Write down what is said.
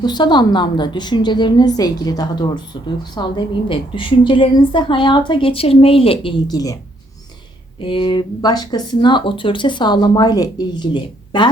Duygusal anlamda düşüncelerinizle ilgili, daha doğrusu duygusal demeyeyim de düşüncelerinizi hayata geçirmeyle ilgili, başkasına otorite sağlamayla ilgili.